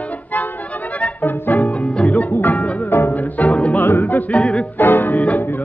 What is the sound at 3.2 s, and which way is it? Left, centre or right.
Music, left.